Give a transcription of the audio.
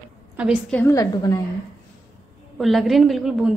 अब इसके हम लड्डू बनाएंगे। और लग रही है बिल्कुल बूंदी।